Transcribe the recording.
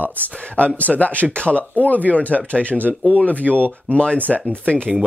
So that should colour all of your interpretations and all of your mindset and thinking.